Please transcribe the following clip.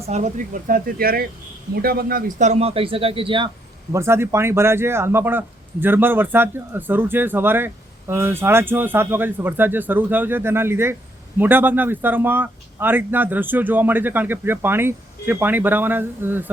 સાર્વત્રિક વરસાદ છે ત્યારે મોટાભાગના વિસ્તારોમાં કહી શકાય કે જ્યાં વરસાદી પાણી ભરાય છે. હાલમાં પણ ઝરમર વરસાદ શરૂ છે. સવારે 6:30 7 વાગ્યાથી વરસાદ જે શરૂ થયો છે તેના લીધે મોટાભાગના વિસ્તારોમાં આ રીતના દ્રશ્યો જોવા મળે છે, કારણ કે જે પાણી છે પાણી ભરાવાના.